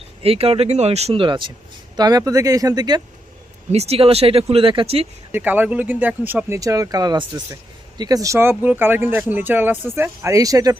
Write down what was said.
এই কালারটা কিন্তু অনেক সুন্দর আছে। তো আমি আপনাদেরকে এখান থেকে মিষ্টি কালার শাড়িটা খুলে দেখাচ্ছি। এই কালারগুলো কিন্তু এখন সব ন্যাচারাল কালার আসতেছে, ঠিক আছে? সবগুলো কালার কিন্তু এখন ন্যাচারাল আসতেছে। আর এই শাড়িটার